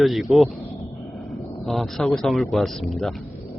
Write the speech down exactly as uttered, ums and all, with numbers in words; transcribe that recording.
지고 아, 사구삼을 보았습니다.